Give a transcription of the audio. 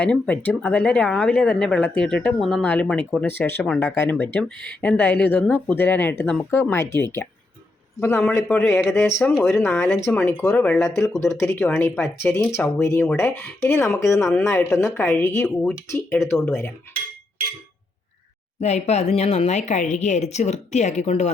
പറ്റും. അതല്ല രാവിലെ തന്നെ വെള്ളത്തിലിട്ടിട്ട് 3-4 മണിക്കൂറിന് ശേഷം ഉണ്ടാക്കാനും പറ്റും. എന്തായാലും ഇതൊന്ന് കുതിരാനായിട്ട് നമുക്ക് മാറ്റി വയ്ക്കാം. അപ്പോൾ നമ്മളിപ്പോൾ ഏകദേശം ഒരു 4-5 മണിക്കൂർ വെള്ളത്തിൽ കുതിർത്തിരിക്കുവാണ് ഈ പച്ചരിയും ചവ്വരിയും കൂടെ. ഇനി നമുക്കിത് നന്നായിട്ടൊന്ന് കഴുകി ഊറ്റി എടുത്തുകൊണ്ട് വരാം. ഇതാ ഇപ്പോൾ അത് ഞാൻ നന്നായി കഴുകി അരിച്ച് വൃത്തിയാക്കിക്കൊണ്ട്.